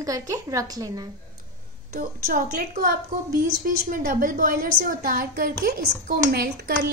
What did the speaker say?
करके रख लेना है। तो चॉकलेट को आपको बीच बीच में डबल बॉयलर से उतार करके इसको मेल्ट कर।